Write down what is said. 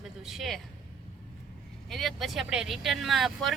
બધું છે. એ પછી આપણે રિટર્નમાં ફોર.